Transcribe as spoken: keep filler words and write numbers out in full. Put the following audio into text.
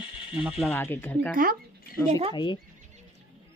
नमक लगा के घर का, वो भी खाइए।